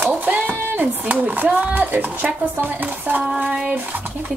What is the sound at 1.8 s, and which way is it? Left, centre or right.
Speech, right.